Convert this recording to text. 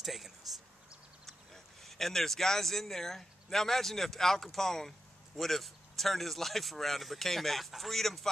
Taking us. And there's guys in there. Now imagine if Al Capone would have turned his life around and became a freedom fighter.